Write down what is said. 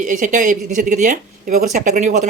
এই সাইডটা এই নিচের দিকে দিয়ে এভাবে করে চ্যাপটা করে নিব প্রথমে।